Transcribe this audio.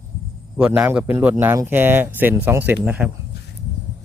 ลวดน้ำก็เป็นลวดน้ำแค่เส้น2เส้นนะครับ